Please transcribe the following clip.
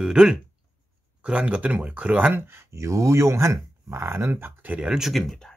그러한 것들은 뭐예요? 그러한 유용한 많은 박테리아를 죽입니다.